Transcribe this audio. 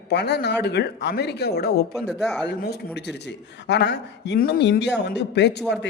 பல நாடுகள் அமெரிக்காவோட ஒப்பந்தத்தை ஆல்மோஸ்ட் முடிச்சிருச்சு. ஆனால் இன்னும் இந்தியா வந்து பேச்சுவார்த்தை.